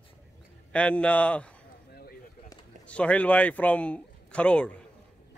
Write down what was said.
And Sohail Bhai from Kharod.